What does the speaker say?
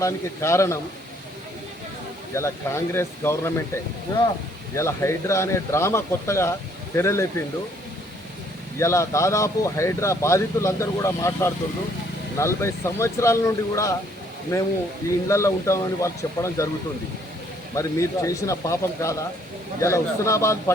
దానికి కారణం ఇలా కాంగ్రెస్ గవర్నమెంటే. ఇలా హైడ్రా అనే డ్రామా కొత్తగా తెరలేపిండు. ఇలా దాదాపు హైడ్రా బాధితులందరూ కూడా మాట్లాడుతుండ్రు. 40 సంవత్సరాల నుండి కూడా మేము ఈ ఇండ్లల్లో ఉంటామని వాళ్ళు చెప్పడం జరుగుతుంది. మరి మీరు చేసిన పాపం కాదా? ఇలా హుస్నాబాద్.